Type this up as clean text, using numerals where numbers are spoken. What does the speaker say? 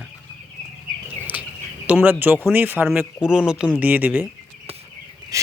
তোমরা যখনই ফার্মে কুড়ো নতুন দিয়ে দেবে।